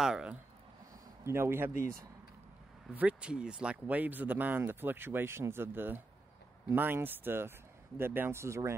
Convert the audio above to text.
You know, we have these vrittis, like waves of the mind, the fluctuations of the mind stuff that bounces around.